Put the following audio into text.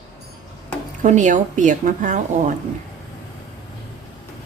ข้าวเหนียวเปียกมะพร้าวอ่อน